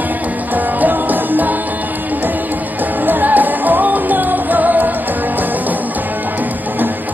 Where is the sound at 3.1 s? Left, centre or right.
Right.